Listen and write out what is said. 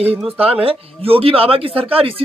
हिंदुस्तान है, योगी बाबा की सरकार इसी।